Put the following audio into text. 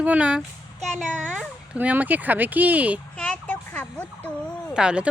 না। কেন? তুমি আমাকে খাবে কি? হ্যাঁ তো খাবো তো। তাহলে তো।